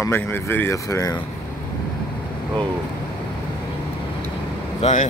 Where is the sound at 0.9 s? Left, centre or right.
Left.